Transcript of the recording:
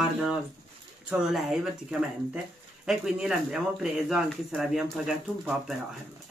Guardano solo lei praticamente, e quindi l'abbiamo preso, anche se l'abbiamo pagato un po', però.